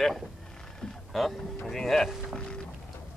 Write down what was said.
Huh? What do you have?